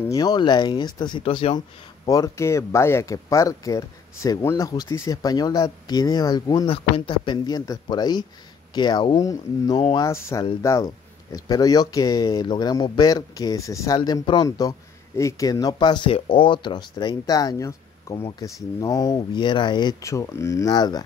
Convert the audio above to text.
Española en esta situación, porque vaya que Parker, según la justicia española, tiene algunas cuentas pendientes por ahí que aún no ha saldado. Espero yo que logremos ver que se salden pronto y que no pase otros 30 años como que si no hubiera hecho nada.